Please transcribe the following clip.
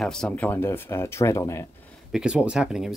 Have some kind of tread on it, because what was happening, it was